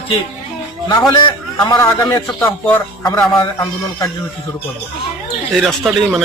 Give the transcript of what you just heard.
না হলে আমরা আগামী এক সপ্তাহ পর আমরা আমার আন্দোলন কার্যসূচি শুরু করব। এই রাস্তাটি মানে।